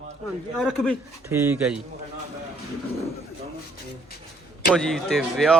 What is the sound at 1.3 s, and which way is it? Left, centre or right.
Speech, centre.